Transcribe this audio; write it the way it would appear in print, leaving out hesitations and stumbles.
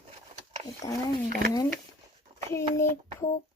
일단은 이거는 플리포.